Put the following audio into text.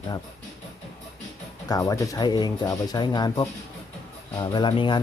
นะครับ กะว่าจะใช้เองจะเอาไปใช้งานพวก เวลามีงาน